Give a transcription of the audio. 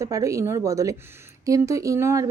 পারো ইনোর বদলে, কিন্তু ইনো আর।